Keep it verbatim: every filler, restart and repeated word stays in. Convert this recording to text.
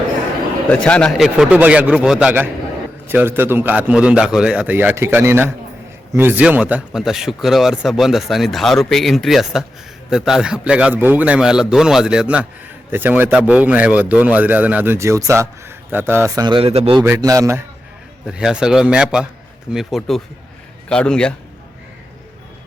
तर छान आहे. एक फोटो बघा, ग्रुप होता काय. चर्च तर तुमका आतमधून दाखवलंय. आता या ठिकाणी ना म्युझियम होता, पण त्या शुक्रवारचा बंद असता आणि दहा रुपये एंट्री असता. तर त्या आपल्या गावात बघूक नाही मिळाला. दोन वाजले आहेत ना, त्याच्यामुळे त्या बघूक नाही. बघा, दोन वाजले आणि अजून जेवचा. तर आता संग्रहालय तर बघू भेटणार नाही. तर ह्या सगळं मॅप हा, तुम्ही फोटो काढून घ्या.